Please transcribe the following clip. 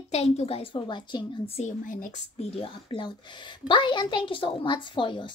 Thank you guys for watching and see you in my next video upload. Bye, and thank you so much for your